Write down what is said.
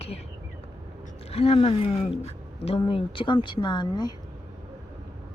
이렇게 하나만 너무 일찌감치 나왔네.